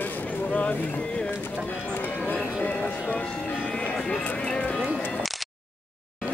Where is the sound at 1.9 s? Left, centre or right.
Left.